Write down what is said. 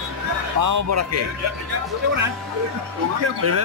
Vamos por aquí. Primero.